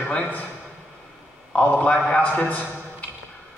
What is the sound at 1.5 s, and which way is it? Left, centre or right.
A man's voice, left.